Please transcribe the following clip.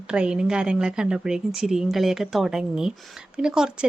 ട്രെയിനും കാര്യങ്ങളൊക്കെ കണ്ടപ്പോഴേക്കും ചിരിയും കളിയൊക്കെ തുടങ്ങി. പിന്നെ കുറച്ച്.